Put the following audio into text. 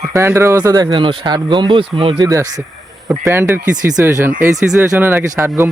প্যান্টের অবস্থা দেখছেন, ও শার্ট গম্বুজ মসজিদে আসছে, ওর প্যান্টের কি সিচুয়েশন, এই সিচুয়েশনে নাকি শার্ট গম্বুজ।